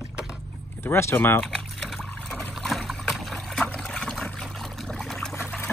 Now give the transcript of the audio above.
Get the rest of them out.